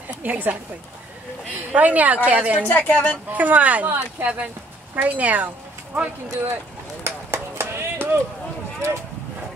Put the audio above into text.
Yeah, exactly. Right now, All right, let's Kevin. protect Kevin. Come on. Come on, Kevin. Right now. You can do it.